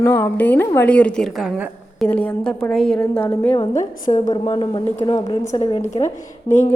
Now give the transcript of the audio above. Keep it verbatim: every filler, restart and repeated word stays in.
அப்படின்னு வலியுறுத்தியிருக்காங்க. இதில் எந்த பிழை இருந்தாலுமே வந்து சிவபெருமானை மன்னிக்கணும் அப்படின்னு சொல்லி வேண்டிக்கிறேன். நீங்கள்.